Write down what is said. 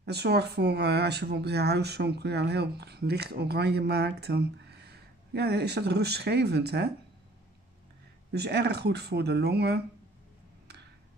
Het zorgt voor, als je bijvoorbeeld je huis zo'n kleur heel licht oranje maakt, dan ja, is dat rustgevend, hè? Dus erg goed voor de longen.